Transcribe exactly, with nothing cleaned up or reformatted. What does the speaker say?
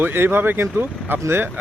তো এইভাবে কিন্তু আপনি।